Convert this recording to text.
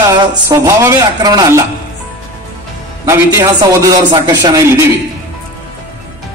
ಸ್ವಭಾವವೇ ಆಕ್ರಮಣ ಅಲ್ಲ. ನಾವು ಇತಿಹಾಸ ಓದಿದವರು ಸಾಕಷ್ಟು ಜನ ಇಲ್ಲಿದ್ದೀವಿ.